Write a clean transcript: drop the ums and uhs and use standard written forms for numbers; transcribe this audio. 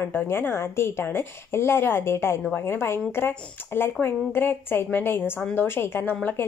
കേട്ടോ. ഞാൻ ആദ്യമായിട്ടാണ്, എല്ലാവരും ആദ്യമായിട്ടായിരുന്നു. അങ്ങനെ ഭയങ്കര എല്ലാവർക്കും ഭയങ്കര എക്സൈറ്റ്മെന്റ് ആയിരുന്നു, സന്തോഷമായി. കാരണം നമ്മളൊക്കെ.